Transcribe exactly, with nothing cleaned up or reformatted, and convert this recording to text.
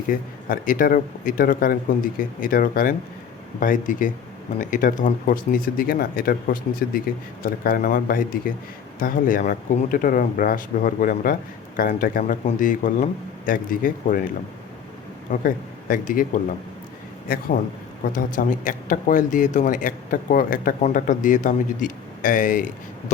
আর এটারও এটারও কারেন্ট কোন দিকে? এটারও কারেন্ট বাহির দিকে, মানে এটার তখন ফোর্স নিচের দিকে না, এটার ফোর্স নিচের দিকে, তাহলে কারেন্ট আমার বাহির দিকে। তাহলে আমরা কমিউটেটর এবং ব্রাশ ব্যবহার করে আমরা কারেন্টটাকে আমরা কোন দিকে করলাম? একদিকে করে নিলাম। ওকে, একদিকে করলাম। এখন কথা হচ্ছে আমি একটা কয়েল দিয়ে তো মানে একটা একটা কন্ডাক্টর দিয়ে তো আমি যদি এই।